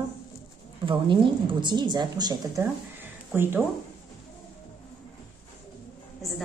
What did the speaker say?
Вълнени буци за тушетата, които за да